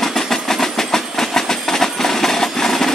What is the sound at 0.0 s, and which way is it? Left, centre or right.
Train, centre.